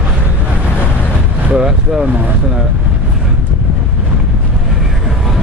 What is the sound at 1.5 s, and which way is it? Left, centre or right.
Vehicle, centre.